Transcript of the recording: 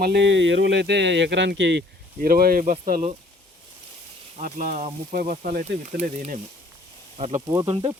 మళ్ళీ ఎరువులు అయితే ఎకరానికి 20 బస్తాలు అట్లా 30 బస్తాలు అయితే విత్తలేదు ఈయనేమి. అట్లా పోతుంటే.